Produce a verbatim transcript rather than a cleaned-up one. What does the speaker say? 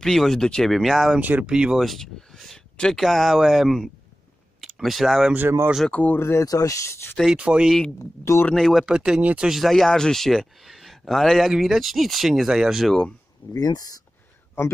Cierpliwość do ciebie, miałem cierpliwość, czekałem, myślałem, że może kurde coś w tej twojej durnej łepetynie coś zajarzy się, ale jak widać nic się nie zajarzyło, więc.